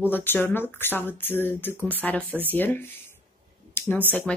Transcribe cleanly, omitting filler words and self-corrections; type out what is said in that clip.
Bullet Journal, que gostava de começar a fazer. Não sei como é.